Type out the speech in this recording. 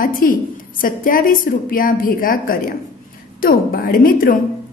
માંથી 27 રૂપિયા ભેગા કર્યા. તો બાળમિત્રો.